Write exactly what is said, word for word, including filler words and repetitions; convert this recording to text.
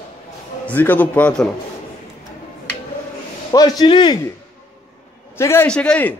Zica do pântano. Ô, Estilingue! Chega aí, chega aí.